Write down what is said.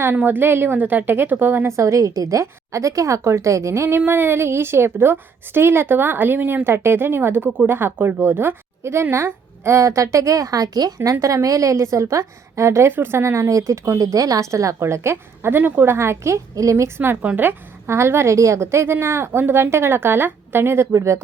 ನಾನು ಮೊದಲೇ ಇಲ್ಲಿ ಒಂದು ತಟ್ಟೆಗೆ ತುಪ್ಪವನ್ನು ಸವರಿ ಇಟ್ಟಿದ್ದೆ, ಅದಕ್ಕೆ ಹಾಕ್ಕೊಳ್ತಾ ಇದ್ದೀನಿ. ನಿಮ್ಮ ಮನೆಯಲ್ಲಿ ಈ ಶೇಪ್ದು ಸ್ಟೀಲ್ ಅಥವಾ ಅಲ್ಯೂಮಿನಿಯಂ ತಟ್ಟೆ ಇದ್ದರೆ ನೀವು ಅದಕ್ಕೂ ಕೂಡ ಹಾಕ್ಕೊಳ್ಬೋದು. ಇದನ್ನು ತಟ್ಟೆಗೆ ಹಾಕಿ ನಂತರ ಮೇಲೆ ಇಲ್ಲಿ ಸ್ವಲ್ಪ ಡ್ರೈ ಫ್ರೂಟ್ಸನ್ನು ನಾನು ಎತ್ತಿಟ್ಕೊಂಡಿದ್ದೆ ಲಾಸ್ಟಲ್ಲಿ ಹಾಕ್ಕೊಳ್ಳೋಕ್ಕೆ, ಅದನ್ನು ಕೂಡ ಹಾಕಿ ಇಲ್ಲಿ ಮಿಕ್ಸ್ ಮಾಡಿಕೊಂಡ್ರೆ ಹಲ್ವಾ ರೆಡಿ ಆಗುತ್ತೆ. ಇದನ್ನು 1 ಗಂಟೆಗಳ ಕಾಲ ತಣಿಯೋದಕ್ಕೆ ಬಿಡಬೇಕು.